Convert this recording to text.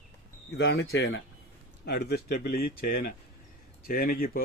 ഇതാണ് ചേന. അടുത്ത സ്റ്റെപ്പിൽ ഈ ചേനയ്ക്കിപ്പോൾ